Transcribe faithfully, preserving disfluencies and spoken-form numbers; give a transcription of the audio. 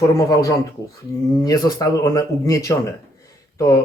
Formował rządków, nie zostały one ugniecione. To